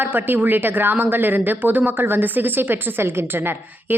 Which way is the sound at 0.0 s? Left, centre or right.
Right.